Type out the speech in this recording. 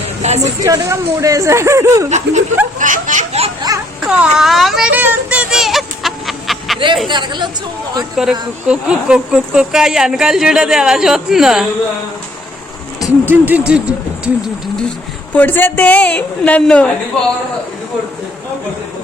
ముచ్చటగా మూడేసాడు. కామెడీ ఉంది. రేపు గరగలొచ్చు. కుక్కరు కుక్కు కుక్కు కుక్క వెనకాల చూడదు ఎలా చూస్తుందో. పొడిసేద్దే నన్ను.